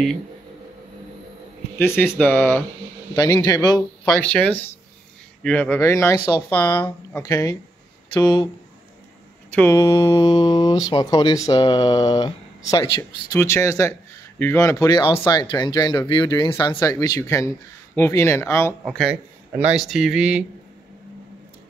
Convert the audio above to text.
This is the dining table, 5 chairs. You have a very nice sofa, okay. Two, what I call this, side chairs, 2 chairs that if you want to put it outside to enjoy the view during sunset, which you can move in and out, okay. A nice TV.